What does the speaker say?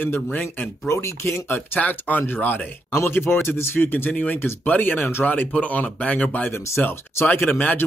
in the ring and Brody King attacked Andrade. I'm looking forward to this feud continuing because Buddy and Andrade put on a banger by themselves, so I can imagine